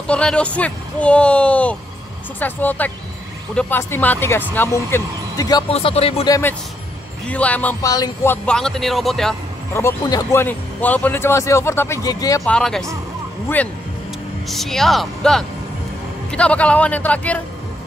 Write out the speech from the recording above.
Tornado sweep. Wow, successful attack. Udah pasti mati guys, nggak mungkin. 31.000 damage. Gila, emang paling kuat banget ini robot ya. Robot punya gua nih. Walaupun dia cuma silver tapi GG-nya parah guys. Win. Siap. Dan kita bakal lawan yang terakhir.